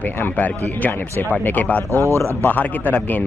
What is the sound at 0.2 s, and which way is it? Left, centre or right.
Speech, left.